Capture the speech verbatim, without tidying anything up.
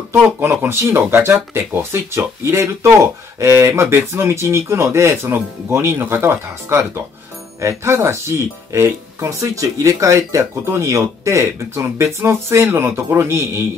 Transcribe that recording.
トロッコのこの進路をガチャってこうスイッチを入れると、えー、まあ、別の道に行くので、そのごにんの方は助かると。えー、ただし、えー、このスイッチを入れ替えたことによって、その別の線路のところに。